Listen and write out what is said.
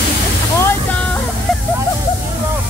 Oiga.